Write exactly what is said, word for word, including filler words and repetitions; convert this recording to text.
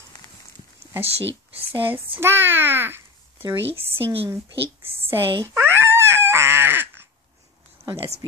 A sheep says, Ba. Three singing pigs say, Oh, that's beautiful.